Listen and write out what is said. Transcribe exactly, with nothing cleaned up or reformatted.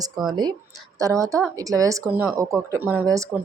వేసుకోవాలి. తర్వాత ఇట్లా వేసుకున్న ఒక్కొక్కటి మనం వేసుకుంటే.